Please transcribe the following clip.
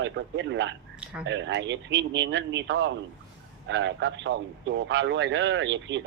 100% ล่ะ ค่ะ ให้เอฟซีมีเงินมีทองกับช่องโจพารวยเด้อ เอฟซี